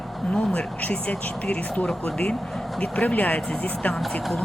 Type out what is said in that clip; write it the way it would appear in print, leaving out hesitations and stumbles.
Номер 6441 відправляється зі станції.